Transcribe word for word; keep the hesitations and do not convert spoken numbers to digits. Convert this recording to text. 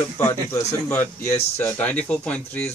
A party person, but yes, uh, ninety-four point three is.